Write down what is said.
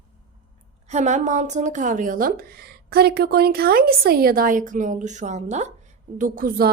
Hemen mantığını kavrayalım. Karekök 12 hangi sayıya daha yakın oldu şu anda? 9'a.